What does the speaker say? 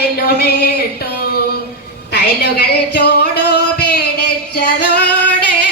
ടൈലുകൾ ചോടു പിടിച്ചതോടെ.